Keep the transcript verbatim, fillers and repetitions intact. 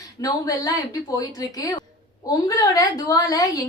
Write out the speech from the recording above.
நோம்பெல்லாம் எப்படி போயிட்டு இருக்கு? உங்களோட துவால.